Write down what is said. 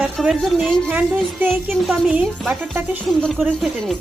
এর জন্য hand which দিয়ে কিন্তু আমি বাটারটাকে সুন্দর করে ফেটে নিব।